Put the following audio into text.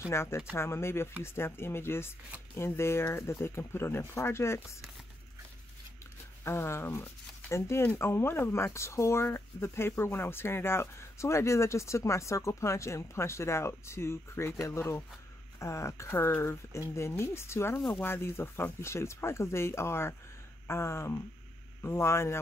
Out that time, or maybe a few stamped images in there that they can put on their projects. And then on one of them, I tore the paper when I was tearing it out. So what I did is I just took my circle punch and punched it out to create that little curve. And then these two, I don't know why these are funky shapes, probably because they are lined and I